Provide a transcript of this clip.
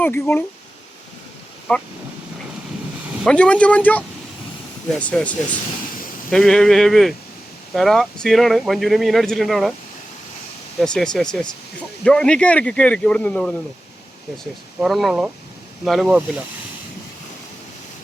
നോക്കിക്കോളൂ. Manju Manju Manju. Yes yes yes, heavy heavy heavy. തരാ സീനാണ്. മഞ്ജുവിനെ മീൻ അടിച്ചിട്ടുണ്ട് അവിടെ. Yes yes yes yes. നീ കയറിക്ക് കയറിക്ക്, ഇവിടെ നിന്ന് ഇവിടെ നിന്നു. യെസ് യെസ്, ഒരെണ്ണമുള്ളൂ, എന്നാലും കുഴപ്പമില്ല.